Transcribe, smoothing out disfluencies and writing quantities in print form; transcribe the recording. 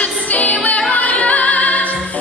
Stay where I'm at.